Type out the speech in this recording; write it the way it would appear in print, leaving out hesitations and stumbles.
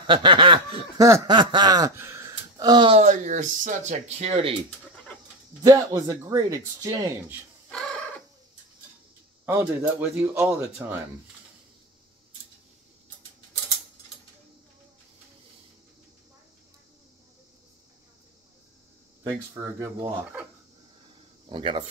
Oh, you're such a cutie. That was a great exchange. I'll do that with you all the time. Thanks for a good walk. I'm gonna